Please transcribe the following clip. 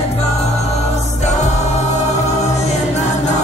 Stoję na.